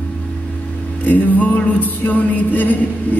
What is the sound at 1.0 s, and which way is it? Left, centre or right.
Music, left.